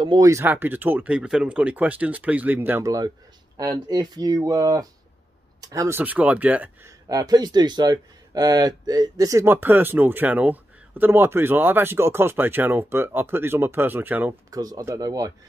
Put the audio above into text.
I'm always happy to talk to people. If anyone's got any questions, please leave them down below. And if you haven't subscribed yet, please do so. This is my personal channel. I don't know why I put these on. I've actually got a cosplay channel, but I put these on my personal channel because I don't know why.